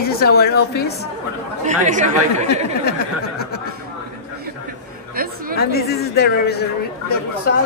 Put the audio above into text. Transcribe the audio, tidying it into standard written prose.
This is our office. Nice, I like it. And this is the result.